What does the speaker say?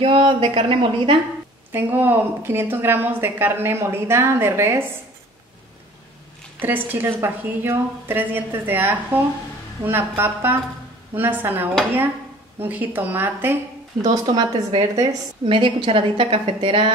De carne molida, tengo 500 gramos de carne molida de res, 3 chiles guajillo, 3 dientes de ajo, una papa, una zanahoria, un jitomate, 2 tomates verdes, media cucharadita cafetera.